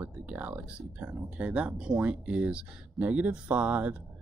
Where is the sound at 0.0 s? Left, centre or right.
Right.